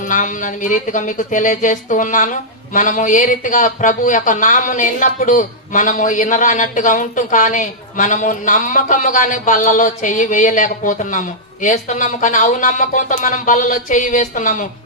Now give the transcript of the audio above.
నామమున ఈ రీతిగా మీకు తెలియజేస్తూ ఉన్నాను. మనము ఏ రీతిగా ప్రభు యొక్క నామమును ఎన్నప్పుడు మనము వినరానట్టుగా ఉంటాం, కానీ మనము నమ్మకముగానే బల్లలో చెయ్యి వేయలేకపోతున్నాము. వేస్తున్నాము కానీ అవు నమ్మకంతో మనం బల్లలో చెయ్యి వేస్తున్నాము.